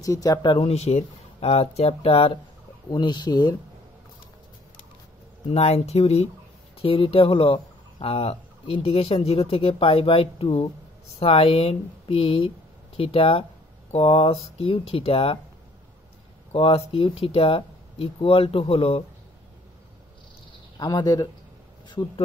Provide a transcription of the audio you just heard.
Chapter 19-এর 9 theory. থিওরিটা হলো integration 0 থেকে pi by 2 sine p theta cos cube theta equal to হলো আমাদের সূত্র।